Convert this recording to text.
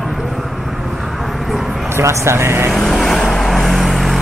来ましたね。